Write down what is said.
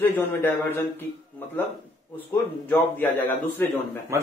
Zone में diversion की मतलब उसको जॉब दिया जाएगा दूसरे जोन में।